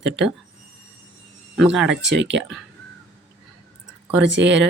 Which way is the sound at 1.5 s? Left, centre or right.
Centre.